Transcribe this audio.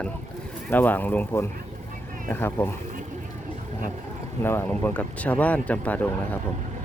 ระหว่างลุงพล นะครับผม นะครับระหว่างลุงพลกับชาวบ้านจำปาดงนะครับผม